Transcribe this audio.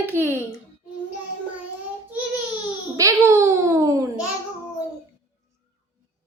কি? বেগুন। বেগুন।